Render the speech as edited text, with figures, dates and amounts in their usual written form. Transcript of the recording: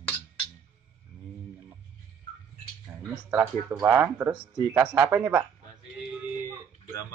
Ini nyemek. Nah, ini setelah dituang terus dikasih apa ini, Pak? Kasih.